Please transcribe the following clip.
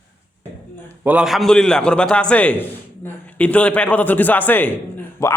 বল আলহামদুলিল্লাহ। কোনো ব্যথা আছে? একটু পেট ব্যথা তোর কিছু আছে?